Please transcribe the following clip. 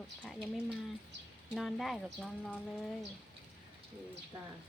พระยังไม่มา นอนได้หรอก นอนรอเลย ดูตา